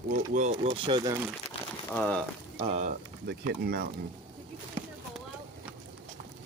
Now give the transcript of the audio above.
We'll show them the Kitten Mountain. Did you clean their bowl out?